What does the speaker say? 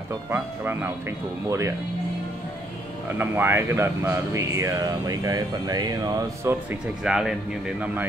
Tốt quá, các bác nào tranh thủ mua đi ạ. Năm ngoái cái đợt mà bị mấy cái phần đấy nó sốt xình xịch giá lên, nhưng đến năm nay.